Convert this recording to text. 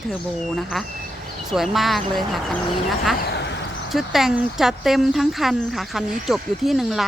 เทอร์โบนะคะ สวยมากเลยค่ะคันนี้นะคะ ชุดแต่งจัดเต็มทั้งคันค่ะ คันนี้จบอยู่ที่